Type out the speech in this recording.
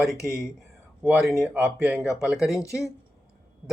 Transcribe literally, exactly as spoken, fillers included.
వారికి వారిని ఆప్యాయంగా పలకరించి.